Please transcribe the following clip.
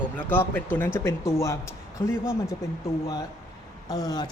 แล้วก็เป็นตัวนั้นจะเป็นตัวเขาเรียกว่ามันจะเป็นตัว